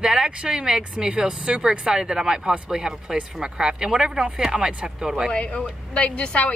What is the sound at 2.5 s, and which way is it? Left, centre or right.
Speech, right.